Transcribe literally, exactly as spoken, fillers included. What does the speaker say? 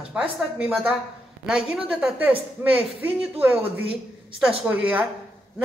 Να σπάσει τα τμήματα, να γίνονται τα τεστ με ευθύνη του ΕΟΔΥ στα σχολεία.